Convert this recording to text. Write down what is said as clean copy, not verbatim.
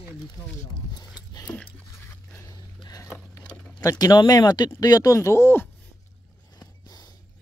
Ta kis no mej mas twb yuav tuaj ntxuv.